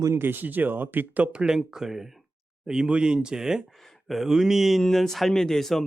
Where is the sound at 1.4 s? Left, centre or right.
Centre.